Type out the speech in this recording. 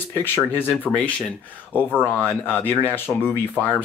Picture and his information over on the International Movie Firearms.